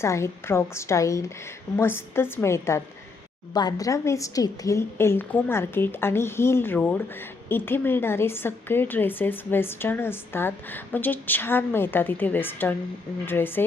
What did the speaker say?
आहेत, frock style मस्तच मिळतात. बांद्रा वेस्ट येथील एल्को मार्केट आणि हिल रोड इथे मिळणारे सगळे ड्रेसेस वेस्टर्न असतात, म्हणजे छान मिळतात इथे वेस्टर्न ड्रेसेस.